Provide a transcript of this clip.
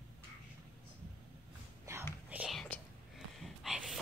No, I can't. I have